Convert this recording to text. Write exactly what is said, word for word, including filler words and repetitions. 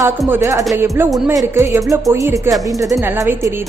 பார்க்கும்போது அதுல எவ்வளவு உண்மை இருக்கு, எவ்வளவு பொய் இருக்கு அப்படின்றது நல்லாவே தெரியுது.